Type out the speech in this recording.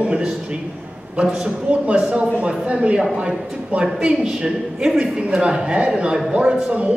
Ministry, but to support myself and my family, I took my pension, everything that I had, and I borrowed some more.